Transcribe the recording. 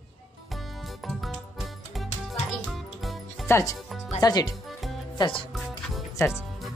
Search, search it, search, search.